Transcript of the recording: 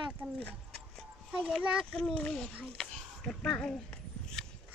ก็มี พญานาคก็มีเนี่ยพกระไป